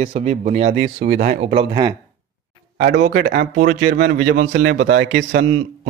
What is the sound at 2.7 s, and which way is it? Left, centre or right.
Speech, right.